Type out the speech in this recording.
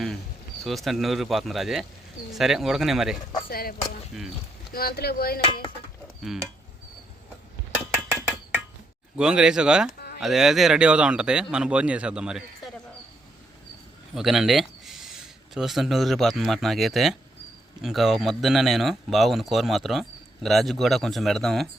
చూస్తుంటే నూరిపోతుంది రాజే. సరే ఉడకనే మరి. సరే బావా. నువ్వు అంతలో భోజనం చేసి. గోంగూర వేసాగా, అదే రెడీ అవుతూ ఉంటుంది. మనం భోజనం చేసేద్దాం మరి. సరే బావా. ఓకేనండి, చూస్తుంటే నూరిపోతుంది అన్నమాట నాకైతే. ఇంకా ముద్దున నేను బాగుంది కూర మాత్రం. రాజుకు కూడా కొంచెం పెడదాము.